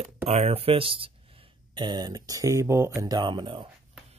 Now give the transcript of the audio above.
Iron Fist, and Cable and Domino.